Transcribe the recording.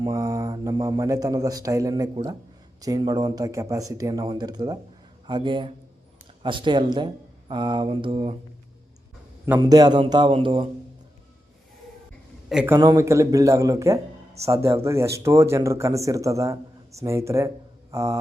ನಮ್ಮ ಮನೆತನದ ಸ್ಟೈಲನ್ನೇ ಕೂಡ ಚೇಂಜ್ ಮಾಡುವಂಥ ಕೆಪಾಸಿಟಿಯನ್ನು ಹೊಂದಿರ್ತದೆ. ಹಾಗೆ ಅಷ್ಟೇ ಅಲ್ಲದೆ ಒಂದು ನಮ್ಮದೇ ಆದಂಥ ಒಂದು ಎಕನಾಮಿಕಲಿ ಬಿಲ್ಡ್ ಆಗಲಿಕ್ಕೆ ಸಾಧ್ಯ ಆಗ್ತದೆ. ಎಷ್ಟೋ ಜನರ ಕನಸಿರ್ತದೆ ಸ್ನೇಹಿತರೆ.